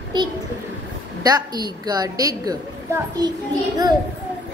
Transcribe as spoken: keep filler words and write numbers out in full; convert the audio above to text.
Pig. D I G dig. D I G.